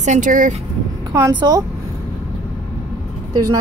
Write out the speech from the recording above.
Center console. There's not